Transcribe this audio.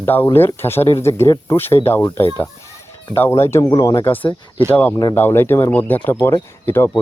ডাউলের খেসারির যে গ্রেড 2, সেই ডাউলটা এটা। ডাউল আইটেমগুলো অনেক আছে, এটাও আপনার ডাউল আইটেমের মধ্যে একটা পড়ে, এটাও।